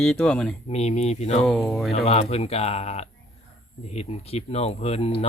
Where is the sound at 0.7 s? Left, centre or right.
Left.